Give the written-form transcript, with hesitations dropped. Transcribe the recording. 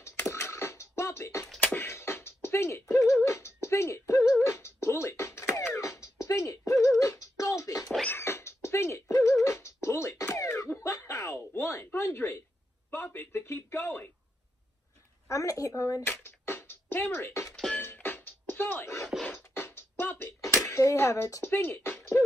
Bop it. Sing it. Sing it. Pull it. Sing it. Golf it. Sing it. Pull it. Wow! 100. Bop it to keep going. I'm gonna keep going. Hammer it. Saw it. Bop it. There you have it. Sing it.